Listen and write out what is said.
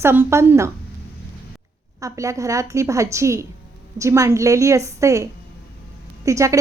संपन्न. आपल्या घरातली भाजी जी मांडलेली असते तिच्याकडे.